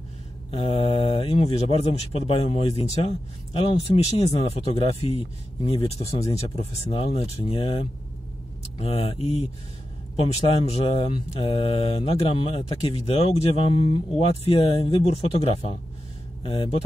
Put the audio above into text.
I mówi, że bardzo mu się podobają moje zdjęcia, ale on w sumie się nie zna na fotografii i nie wie, czy to są zdjęcia profesjonalne, czy nie. I pomyślałem, że nagram takie wideo, gdzie Wam ułatwię wybór fotografa, bo